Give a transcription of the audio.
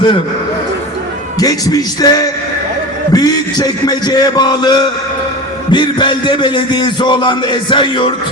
Geçmişte Büyükçekmece'ye bağlı bir belde Belediyesi olan Esenyurt.